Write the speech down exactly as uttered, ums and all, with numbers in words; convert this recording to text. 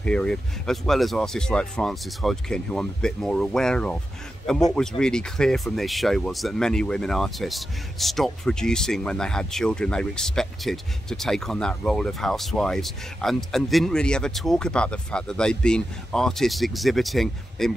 Period, as well as artists like Frances Hodgkin, who I'm a bit more aware of. And what was really clear from this show was that many women artists stopped producing when they had children. They were expected to take on that role of housewives and, and didn't really ever talk about the fact that they'd been artists exhibiting in